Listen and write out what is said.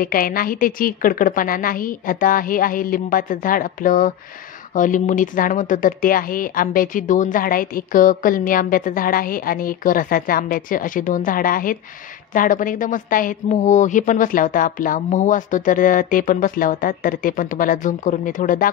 काय नाही त्याची कडकडपणा नाही. आता हे आहे लिंबाचं झाड, आपलं लिंबुनीचं झाड म्हणतो तर ते आहे. आंब्याची दोन झाडं आहेत, एक कलमी आंब्याचं झाड आहे आणि एक रसाचं आंब्याचे, असे दोन झाडं आहेत. झाडं पण एकदम मस्त आहेत. मोह हे पण बसला होता आपला, मोह असतो तर ते पण बसला होता, तर ते पण तुम्हाला झूम करून मी थोडं दाखवते.